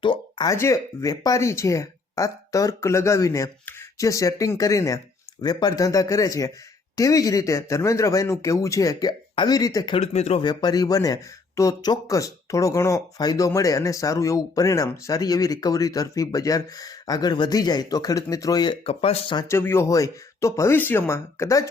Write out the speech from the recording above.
તો આજે વેપારી છે, આ તર્ક લગાવીને જે સેટિંગ કરીને વેપાર ધંધા કરે છે, તેવી જ રીતે ધર્મેન્દ્રભાઈનું કહેવું છે કે આવી રીતે ખેડૂત મિત્રો વેપારી બને તો ચોક્કસ થોડો ઘણો ફાયદો મળે અને સારું એવું પરિણામ, સારી એવી રિકવરી તરફી બજાર આગળ વધી જાય. તો ખેડૂત મિત્રોએ કપાસ સાચવ્યો હોય તો ભવિષ્યમાં કદાચ.